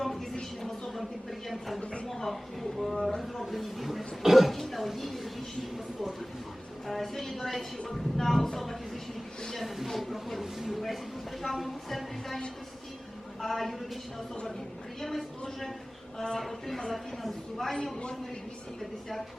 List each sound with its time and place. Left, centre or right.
0.0 s a sound: centre
0.9 s speech: centre
1.8 s speech: left
2.0 s speech: centre
3.4 s speech: centre
4.5 s a sound: centre
4.9 s speech: centre
5.7 s speech: centre
6.8 s a woman's voice: centre
13.4 s speech: centre
16.1 s a man's voice: centre
16.4 s speech: centre